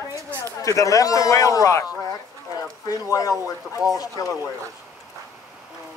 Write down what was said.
To the left of Whale Rock. And a fin whale with the false killer whales.